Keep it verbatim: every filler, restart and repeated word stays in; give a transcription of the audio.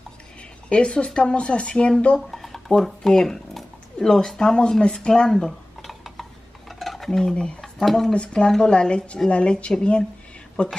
Eso estamos haciendo porque lo estamos mezclando. Mire, estamos mezclando la leche, la leche bien, porque